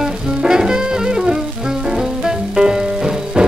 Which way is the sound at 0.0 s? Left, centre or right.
Centre.